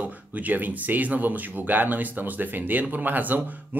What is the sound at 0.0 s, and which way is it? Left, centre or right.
Speech, right.